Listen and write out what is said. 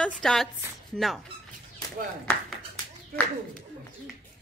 Starts now. 1, 2.